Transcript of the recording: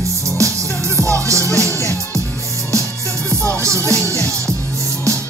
C'est plus fort que nous. C'est plus fort que nous.